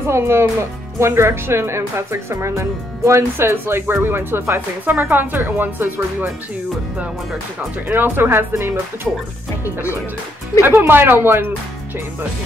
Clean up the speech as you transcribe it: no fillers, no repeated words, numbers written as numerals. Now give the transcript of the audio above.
On them One Direction and 5 Seconds Summer, and then one says like where we went to the 5 Seconds Summer concert, and one says where we went to the One Direction concert, and it also has the name of the tour that we went to. I put mine on one chain, but you